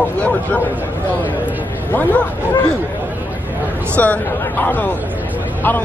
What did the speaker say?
You ever driven one? No. Why not? You. Sir, I don't.